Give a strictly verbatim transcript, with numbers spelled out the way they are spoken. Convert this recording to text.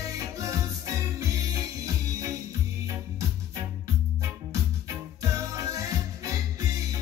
Close to me. Don't let me be.